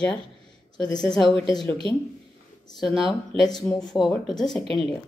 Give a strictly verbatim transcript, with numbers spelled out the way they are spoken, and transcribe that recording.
Jar. So this is how it is looking. So now let's move forward to the second layer.